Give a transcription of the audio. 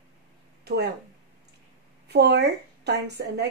12. 4 times a